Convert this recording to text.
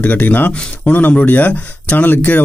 கேட்டிங்கன்னா, ஒன்றும் நம்மளுடைய சேனலுக்கு கீழே.